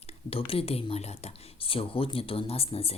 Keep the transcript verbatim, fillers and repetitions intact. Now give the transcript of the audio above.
Добрий день, малята! Сьогодні до нас на